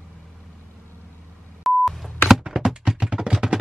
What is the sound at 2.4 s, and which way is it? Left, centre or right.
Music, centre.